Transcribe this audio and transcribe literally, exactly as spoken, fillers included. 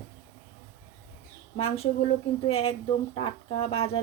মাংসগুলো কিন্তু একদম টাটকা বাজার।